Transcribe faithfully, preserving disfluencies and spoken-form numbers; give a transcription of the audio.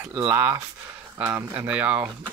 life, um, and they all